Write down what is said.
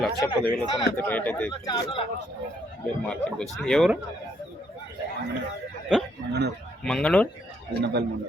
1,10,000తో అయితే రేట్ అయితే చెప్తున్నారు. మార్కెట్కి వచ్చింది. ఎవరు? మంగళూరు. మంగళూరు.